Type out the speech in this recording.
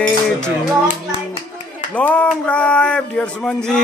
Long life, dear Sumanji.